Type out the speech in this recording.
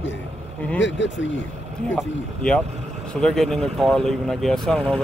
Good for you. Yeah. Good for you. Yep. So they're getting in their car, leaving, I guess. I don't know.